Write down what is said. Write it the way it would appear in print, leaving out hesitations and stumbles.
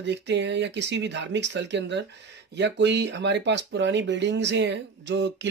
देखते हैं या किसी भी धार्मिक स्थल के अंदर या कोई हमारे पास पुरानी बिल्डिंग्स हैं जो।